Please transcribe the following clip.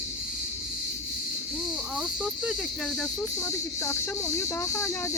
Bu Ağustos böcekleri de susmadı gitti. Akşam oluyor daha hala.